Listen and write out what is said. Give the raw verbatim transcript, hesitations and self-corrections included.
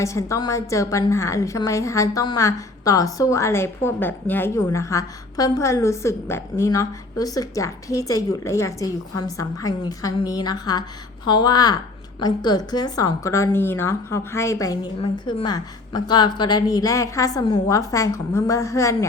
ฉันต้องมาเจอปัญหาหรือทำไมฉันต้องมาต่อสู้อะไรพวกแบบนี้อยู่นะคะ เพื่อนๆรู้สึกแบบนี้เนาะรู้สึกอยากที่จะหยุดและอยากจะหยุดความสัมพันธ์ในครั้งนี้นะคะ เพราะว่ามันเกิดขึ้นสองกรณีเนาะพอไพ่ใบนี้มันขึ้นมา มันก็กรณีแรกถ้าสมมุติว่าแฟนของเพื่อนๆเนี่ย